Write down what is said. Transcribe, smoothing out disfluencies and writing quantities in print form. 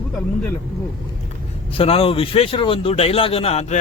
ಅಲ್ಲಿ ಮುಂದೆ ಲೆಫ್ಟ್ಗೂ ಹೋಗ್ಬೋದು. ಸೊ ನಾನು ವಿಶ್ವೇಶ್ವರ ಒಂದು ಡೈಲಾಗನ್ನ ಅಂದ್ರೆ.